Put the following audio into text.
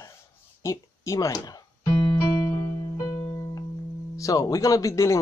E minor. So we're gonna be dealing